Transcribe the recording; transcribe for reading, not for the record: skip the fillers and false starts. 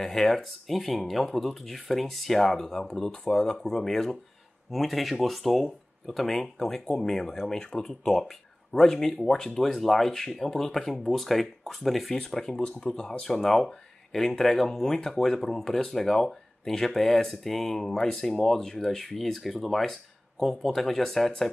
Hz, enfim, é um produto diferenciado, tá? Um produto fora da curva mesmo. Muita gente gostou, eu também, então recomendo, realmente um produto top. Redmi Watch 2 Lite é um produto para quem busca aí custo-benefício, para quem busca um produto racional. Ele entrega muita coisa por um preço legal, tem GPS, tem mais de 100 modos de atividade física e tudo mais. Com o cupom TecnoDia7 sai